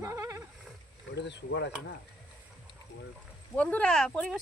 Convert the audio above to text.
ওটাতে সুগার আছে না? বন্ধুরা, পরিবেশ।